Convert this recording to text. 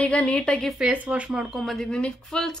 ಈಗ ನೀಟಾಗಿ face wash ಮಾಡ್ಕೊಂಡ್ ಬಂದಿದ್ದೀನಿ. ಫುಲ್.